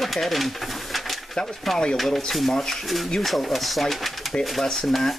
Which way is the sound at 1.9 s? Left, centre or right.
Centre.